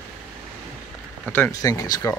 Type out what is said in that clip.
I don't think it's got